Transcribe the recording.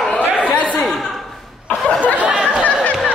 Jesse!